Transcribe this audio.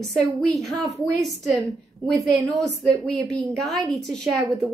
So we have wisdom within us that we are being guided to share with the